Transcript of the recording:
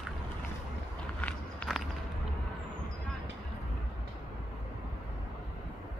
(no speech)